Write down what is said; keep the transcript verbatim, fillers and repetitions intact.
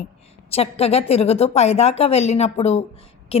చక్కగా తిరుగుతూ పైదాకా వెళ్ళినప్పుడు.